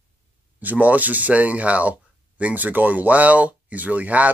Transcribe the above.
Jamal's just saying how things are going well, he's really happy.